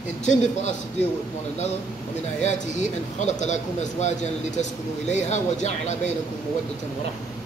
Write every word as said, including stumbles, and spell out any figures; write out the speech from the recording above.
Intended for us to deal with one another. وَمِنْ آيَاتِهِ أَنْ خَلَقَ لَكُمْ أَزْوَاجًا لِتَسْكُنُوا إِلَيْهَا وَجَعَلَ بَيْنَكُمْ مَوَدَّةً وَرَحْمَةً.